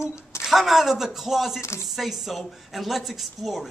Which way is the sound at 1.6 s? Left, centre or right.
Left.